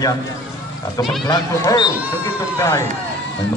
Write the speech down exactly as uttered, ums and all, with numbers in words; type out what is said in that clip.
Satu berlangsung, oh begitu baik.